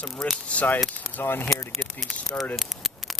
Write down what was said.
Some wrist sizes on here to get these started.